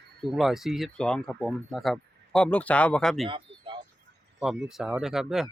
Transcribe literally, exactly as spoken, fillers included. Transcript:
สูงร้อยสี่สิบสองครับผมนะครับพร้อมลูกสาวบ่ครับนี่ ครับลูกสาว พร้อมลูกสาวด้วยครับเด้อ